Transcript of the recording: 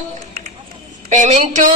Memento.